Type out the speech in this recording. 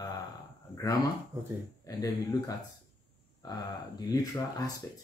grammar. Okay. And then we look at the literal aspect.